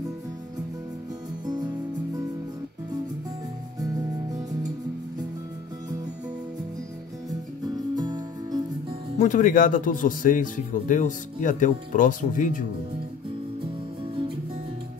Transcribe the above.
Muito obrigado a todos vocês, fiquem com Deus e até o próximo vídeo.